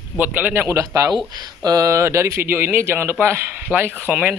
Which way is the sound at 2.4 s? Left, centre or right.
Right.